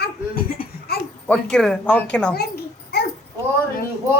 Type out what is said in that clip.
ಹೊಕ್ಕಿರಿ, ನಾವು ಹೊಕ್ಕಿ ನಾವು. ಹೋರಿ ನೀವು.